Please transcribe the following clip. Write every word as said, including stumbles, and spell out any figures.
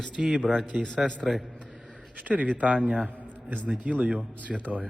Христі, браті і сестри, щирі вітання з неділею святою.